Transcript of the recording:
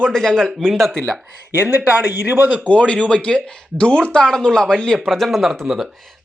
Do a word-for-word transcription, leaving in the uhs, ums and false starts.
ഞങ്ങൾ മിണ്ടത്തില്ല. എന്നിട്ടാണ് ഇരുപത് കോടി രൂപയ്ക്ക് ധൂർത്താണെന്നുള്ള വലിയ പ്രചരണം നടത്തുന്നത്.